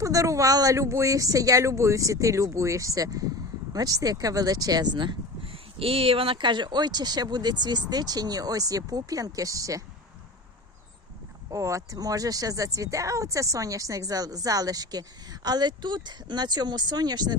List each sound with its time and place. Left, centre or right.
0.0 s speech: right
6.4 s speech: right
11.5 s speech: right